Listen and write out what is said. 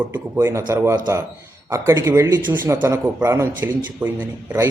కొట్టుకుపోయిన తర్వాత అక్కడికి వెళ్లి చూసిన తనకు ప్రాణం చెలించిపోయిందని.